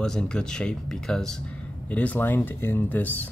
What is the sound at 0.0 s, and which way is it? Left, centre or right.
Speech, centre.